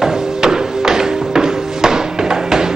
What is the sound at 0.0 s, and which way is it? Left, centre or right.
Music, centre.